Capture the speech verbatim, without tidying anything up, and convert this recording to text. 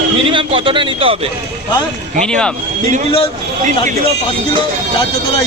Minimum কতটা নিতে হবে? হ্যাঁ, মিনিমাম তিন কিলো, চার কিলো, পাঁচ কিলো, যার যতটা।